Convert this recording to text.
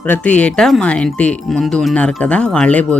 ప్రతి ఏటా మా ఇంటి ముందు ఉన్నారు కదా, వాళ్ళే.